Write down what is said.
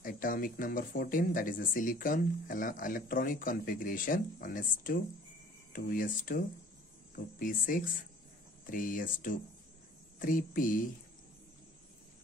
Atomic number 14, that is the silicon, electronic configuration 1s2, 2s2, 2p6, 3s2, 3p.